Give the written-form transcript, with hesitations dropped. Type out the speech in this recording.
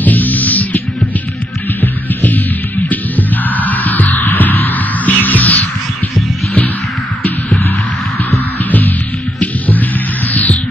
(no speech)